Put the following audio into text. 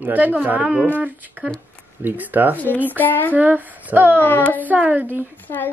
Tego mam. Marcikar. Ligsta. Ligstaff. O, Saldi.